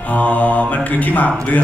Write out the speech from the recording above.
อ๋อมันคือที่มาของเรื่อง